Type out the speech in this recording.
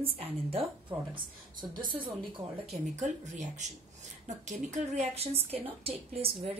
And in the products. So this is only called a chemical reaction. Now chemical reactions cannot take place very